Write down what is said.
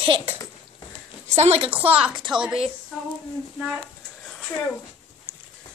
Tick. You sound like a clock, Toby. That's so not true.